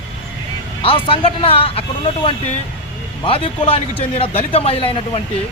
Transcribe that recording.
ఆ సంఘటన అక్కడ ఉన్నటువంటి మాది కులానికి చెందిన దళిత మహిళ అయినటువంటి